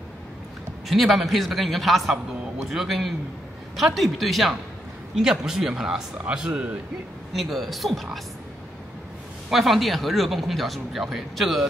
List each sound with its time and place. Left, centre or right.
0.8 s speech: centre
7.3 s speech: centre
9.5 s speech: centre